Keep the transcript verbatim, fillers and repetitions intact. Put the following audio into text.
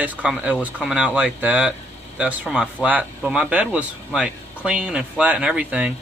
It's come, it was coming out like that. That's for my flat, but my bed was like clean and flat and everything.